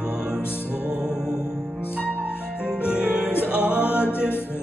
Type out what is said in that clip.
Our souls. There's a difference.